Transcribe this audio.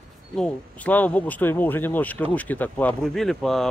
Ну, слава богу, что ему уже немножечко ручки так пообрубили,